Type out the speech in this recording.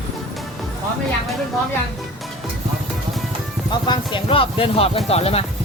พร้อมหรือยังวัยรุ่นพร้อมยัง มาฟังเสียงรอบเดินหอบกันก่อนเลยมา